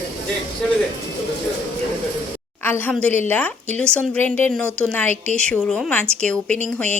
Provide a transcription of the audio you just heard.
আলহামদুলিল্লাহ, ইলুসন ব্র্যান্ডের নতুন আরেকটি শোরুম আজকে ওপেনিং হয়ে।